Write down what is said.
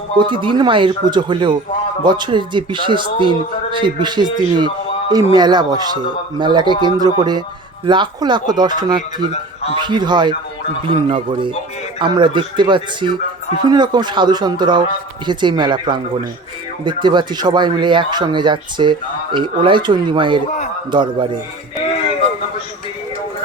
প্রতিদিন মায়ের পুজো হলেও বছরের যে বিশেষ দিন, সেই বিশেষ দিনে এই মেলা বসে। মেলাকে কেন্দ্র করে লাখো লাখো দর্শনার্থীর ভিড় হয় বীরনগরে। আমরা দেখতে পাচ্ছি বিভিন্ন রকম সাধু সন্তরাও এসেছে এই মেলা প্রাঙ্গণে। দেখতে পাচ্ছি সবাই মিলে একসঙ্গে যাচ্ছে এই ওলাইচণ্ডী মায়ের দরবারে।